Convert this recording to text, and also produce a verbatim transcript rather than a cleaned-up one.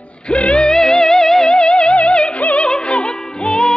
Скрипом.